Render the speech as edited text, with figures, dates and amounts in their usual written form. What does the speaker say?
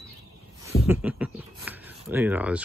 Look at all this.